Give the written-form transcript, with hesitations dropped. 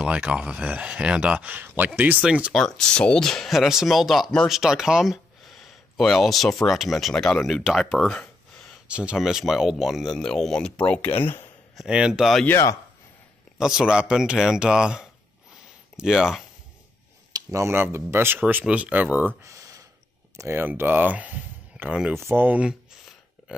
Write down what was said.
Like off of it. And like these things aren't sold at sml.merch.com. Oh, I also forgot to mention I got a new diaper since I missed my old one and then the old one's broken. And yeah, that's what happened. And yeah, now I'm gonna have the best Christmas ever. And got a new phone.